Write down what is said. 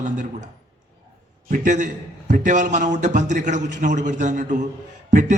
వాళ్ళందరూ కూడా పెట్టేవాళ్ళు మనం ఉంటే బంతిని ఎక్కడ కూర్చున్నా కూడా పెడతారు అన్నట్టు పెట్టే.